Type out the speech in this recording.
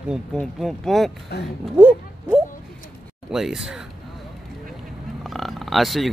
Boom, boom, boom, boom. Whoop, whoop. Please. I see you.